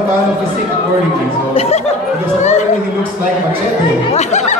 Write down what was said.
Physique accordingly. So, because accordingly he looks like Machete.